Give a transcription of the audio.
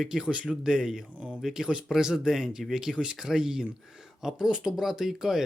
Якихось людей, в якихось президентів, якихось країн, а просто брати і каятися.